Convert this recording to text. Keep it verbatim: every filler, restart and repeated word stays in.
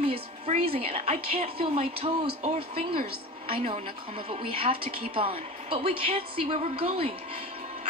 Is freezing and I can't feel my toes or fingers. I know, Nakoma, but we have to keep on. But we can't see where we're going.